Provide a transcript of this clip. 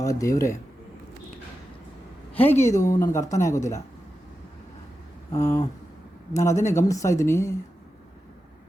ದೇವರೇ, ಹೇಗೆ ಇದು ನನಗೆ ಅರ್ಥನೇ ಆಗೋದಿಲ್ಲ. ನಾನು ಅದನ್ನೇ ಗಮನಿಸ್ತಾ ಇದ್ದೀನಿ.